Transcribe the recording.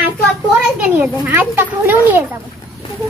তোর আজকে নিয়ে যাই, আজ টাকা হলেও নিয়ে যাবো।